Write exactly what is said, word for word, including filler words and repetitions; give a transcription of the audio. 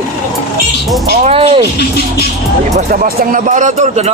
Okay. Basta-bastang nabara, tol.